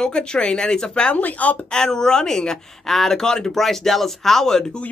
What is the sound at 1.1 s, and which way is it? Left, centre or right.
Speech, left.